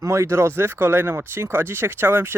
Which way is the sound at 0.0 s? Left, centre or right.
Right.